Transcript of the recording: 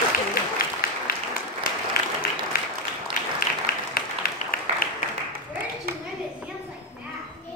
Where did you learn to dance like that?